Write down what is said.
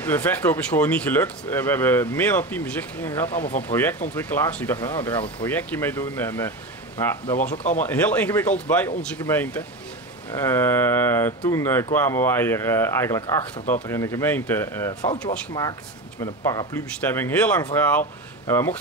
De verkoop is gewoon niet gelukt. We hebben meer dan 10 bezichtigingen gehad, allemaal van projectontwikkelaars. Die dachten, nou, daar gaan we een projectje mee doen. En maar dat was ook allemaal heel ingewikkeld bij onze gemeente. Toen kwamen wij er eigenlijk achter dat er in de gemeente een foutje was gemaakt. Iets met een paraplubestemming, heel lang verhaal. En wij mochten